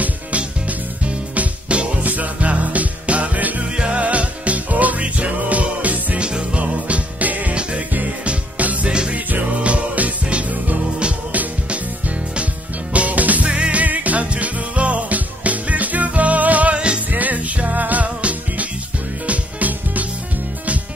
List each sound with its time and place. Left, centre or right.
0.0 s music: right
3.7 s music: right
4.0 s music: right
6.1 s music: right
6.6 s music: right
8.8 s music: right
9.1 s music: right
12.9 s music: right
13.5 s music: right
16.7 s music: right
17.1 s music: right